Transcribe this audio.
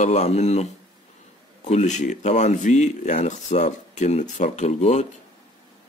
نطلع منه كل شيء. طبعا V يعني اختصار كلمة فرق الجهد.